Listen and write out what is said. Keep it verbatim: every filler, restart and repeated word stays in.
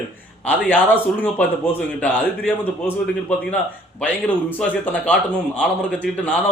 அதை யாராவது சொல்லுங்கப்பா இந்த போசுங்கிட்ட. அது தெரியாம இந்த போசுங்கிட்ட பார்த்தீங்கன்னா பயங்கர ஒரு விசுவாசியை தன்னை காட்டணும், ஆலமரம் கட்சிக்கிட்டு நான் தான்.